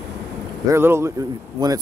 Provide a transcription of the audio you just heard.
They're a little, when it's